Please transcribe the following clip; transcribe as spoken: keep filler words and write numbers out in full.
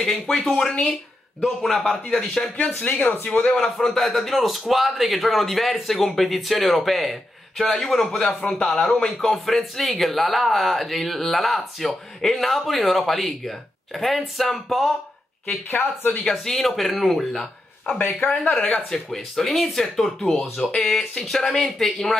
Che in quei turni, dopo una partita di Champions League, non si potevano affrontare tra di loro squadre che giocano diverse competizioni europee. Cioè la Juve non poteva affrontare la Roma in Conference League, la, La, la Lazio e il Napoli in Europa League. Cioè pensa un po' che cazzo di casino per nulla. Vabbè, il calendario, ragazzi, è questo. L'inizio è tortuoso e sinceramente in una